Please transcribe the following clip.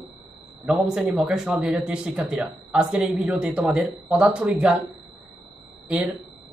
নবম শ্রেণী ভোকেশনাল 2023 শিক্ষার্থীরা, আজকের এই ভিডিওতে তোমাদের পদার্থবিজ্ঞান এর